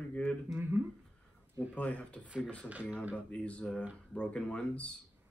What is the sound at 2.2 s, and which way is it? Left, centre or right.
Speech, centre.